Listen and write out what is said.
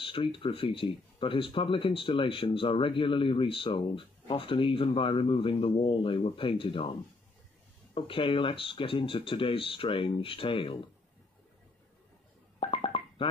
Street graffiti, but his public installations are regularly resold, often even by removing the wall they were painted on. Okay, let's get into today's strange tale.